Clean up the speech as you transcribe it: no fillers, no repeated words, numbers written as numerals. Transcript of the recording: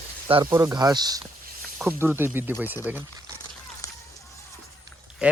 তারপরও ঘাস খুব দ্রুতই বৃদ্ধি পাইছে। দেখেন।